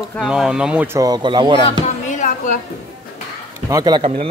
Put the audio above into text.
No, no mucho colabora. La Camila, pues. No, que la Camila no.